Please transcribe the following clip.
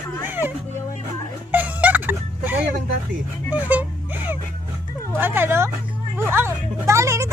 Kagaya ng dati. Buang ka, no? Buang. Dali nito.